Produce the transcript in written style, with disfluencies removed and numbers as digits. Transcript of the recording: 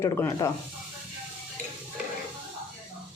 കൊടുക്കണം കേട്ടോ.